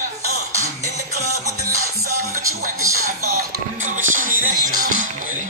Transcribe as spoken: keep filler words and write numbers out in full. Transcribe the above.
Uh, in the club with the lights off, but you acting shy for. Come and show me that you don't.